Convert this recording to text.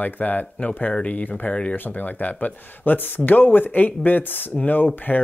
Like that, no parity, even parity, or something like that. But let's go with 8 bits, no parity.